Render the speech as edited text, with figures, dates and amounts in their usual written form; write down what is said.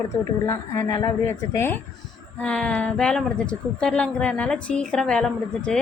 கொடுத்து விட்டுக்கலாம். அதனால் அப்படியே வச்சுட்டேன். வேலை முடிஞ்சிட்டு. குக்கர்லங்கிறதுனால சீக்கிரம் வேலை முடிஞ்சிட்டு.